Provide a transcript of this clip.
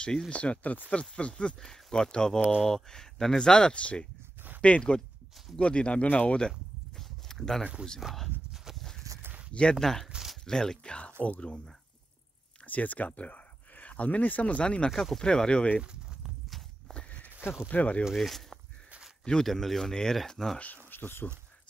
Izmišljeno, trc, trc, trc, trc, gotovo. Da ne zadatiše, 5 godina bi ona ovdje danak uzimala. Jedna velika, ogromna svjetska prevara. Ali mene samo zanima kako prevari ove ljude milionere, znaš, što su